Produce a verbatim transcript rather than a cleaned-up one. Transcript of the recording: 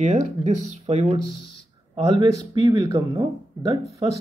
Here this five volts always P will come, no? That first.